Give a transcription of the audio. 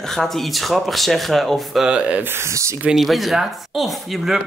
Gaat hij iets grappigs zeggen of ik weet niet wat je... Inderdaad. Of je blurpt.